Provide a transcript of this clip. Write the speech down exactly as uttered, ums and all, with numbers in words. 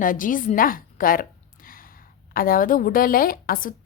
நஜீஸ் ந கர், அதாவது உடலை அசுத்.